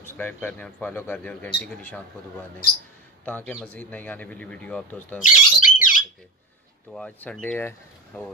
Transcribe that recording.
Subscribe कर दें और फॉलो कर दें और घंटी के निशान को दबा दें ताकि मज़ीद नई आने वाली वीडियो आप दोस्तों तक आसानी पहुँच सके। तो आज संडे है और।